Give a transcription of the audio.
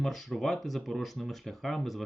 Марширувати запорошеними шляхами.